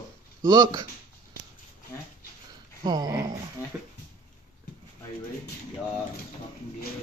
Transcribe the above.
Look. Huh? Oh. Are you ready? Yeah, let's fucking go.